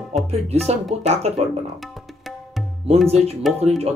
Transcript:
और फिर जिस्म को ताकतवर बनाओ। मुंजिज, मुखरिज और।